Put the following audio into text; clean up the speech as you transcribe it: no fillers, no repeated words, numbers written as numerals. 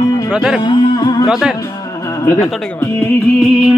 Brother, brother, ହାତ ଟିକେ ମାର।